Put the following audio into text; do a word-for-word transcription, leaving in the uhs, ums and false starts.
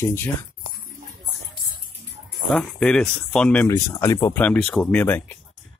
Change, yeah? Huh? There it is. Fond memories. Alipur Primary School, Merebank.